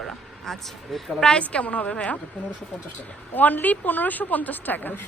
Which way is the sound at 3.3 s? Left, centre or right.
Left.